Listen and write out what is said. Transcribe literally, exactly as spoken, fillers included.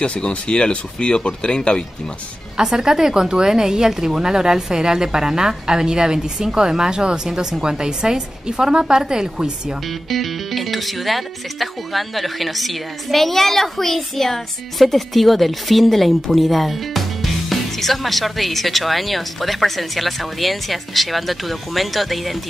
Se considera lo sufrido por treinta víctimas. Acércate con tu D N I al Tribunal Oral Federal de Paraná, Avenida veinticinco de Mayo doscientos cincuenta y seis, y forma parte del juicio. En tu ciudad se está juzgando a los genocidas. Vení a los juicios. Sé testigo del fin de la impunidad. Si sos mayor de dieciocho años, podés presenciar las audiencias llevando tu documento de identidad.